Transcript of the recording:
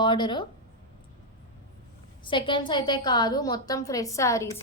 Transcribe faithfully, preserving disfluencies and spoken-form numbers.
Border. Seconds అయితే కాదు, మొత్తం ఫ్రెష్ శారీస్.